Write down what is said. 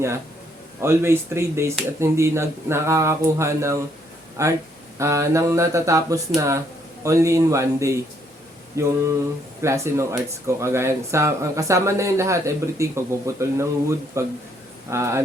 Niya always 3 days at hindi nakakakuha ng art ng natatapos na only in one day yung klase ng arts ko. Kagaya sa kasama na yung lahat, everything, pagpuputol ng wood, pag